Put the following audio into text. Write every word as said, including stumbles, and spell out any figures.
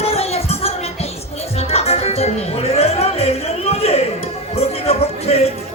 রইলে সাধারণ একটা স্কুলে শিক্ষকতার জন্য। বলে রইলাম এই জন্য যে প্রকৃতপক্ষে।